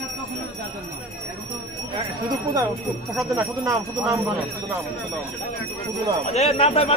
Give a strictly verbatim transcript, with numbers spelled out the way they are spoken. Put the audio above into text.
শুধু পূজা প্রসাদ না, শুধু নাম, শুধু নাম, শুধু নাম, শুধু নাম, শুধু নাম। নামটা।